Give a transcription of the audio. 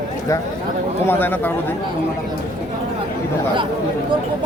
যা কমা যায় না তার মধ্যে কি দোকান?